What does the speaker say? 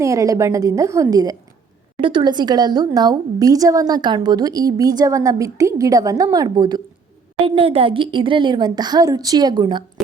ನೇರಳೆ ಬಣ್ಣದಿಂದ ಹೊಂದಿದೆ. ಎರಡು ತುಳಸಿಗಳಲ್ಲೂ ನಾವು ಬೀಜವನ್ನು ಕಾಣ್ಬೋದು. ಈ ಬೀಜವನ್ನು ಬಿತ್ತಿ ಗಿಡವನ್ನು ಮಾಡ್ಬೋದು. ಎರಡನೇದಾಗಿ ಇದರಲ್ಲಿರುವಂತಹ ರುಚಿಯ ಗುಣ.